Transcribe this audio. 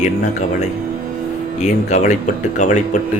என்ன கவலை? ஏன் கவலைப்பட்டு கவலைப்பட்டு?